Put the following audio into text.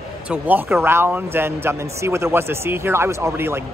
To walk around and see what there was to see here. I was already like